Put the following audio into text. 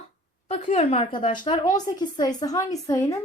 Bakıyorum arkadaşlar, 18 sayısı hangi sayının